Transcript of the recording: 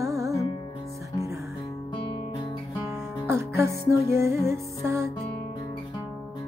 Za kraj, al kasno je sad.